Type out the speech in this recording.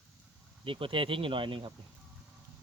ดีกว่าเททิ้งอยู่หน่อยหนึงครับ